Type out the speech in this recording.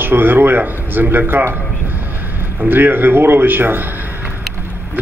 Нашого героя, земляка Андрія Григоровича.